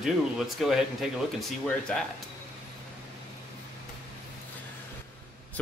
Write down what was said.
Let's go ahead and take a look and see where it's at. So